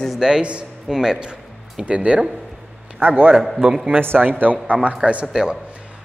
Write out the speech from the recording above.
10, 1 metro. Entenderam? Agora, vamos começar então a marcar essa tela.